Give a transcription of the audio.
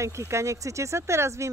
Kika, nechcete sa teraz vy?